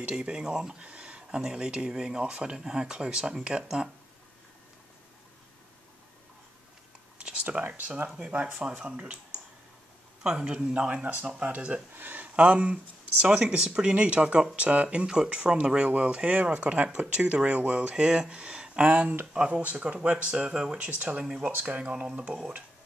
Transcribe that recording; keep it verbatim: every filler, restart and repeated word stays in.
E D being on and the L E D being off. I don't know how close I can get that. Just about, so that will be about five hundred. five hundred and nine, that's not bad, is it? Um, so I think this is pretty neat. I've got uh, input from the real world here, I've got output to the real world here, and I've also got a web server which is telling me what's going on on the board.